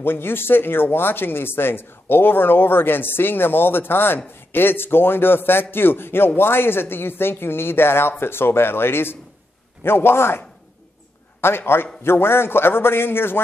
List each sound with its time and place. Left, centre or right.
0.0 s a man's voice: left
11.4 s a man's voice: left